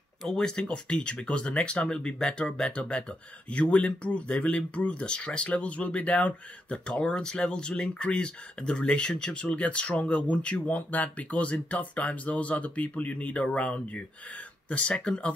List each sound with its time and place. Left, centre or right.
0.3 s speech: centre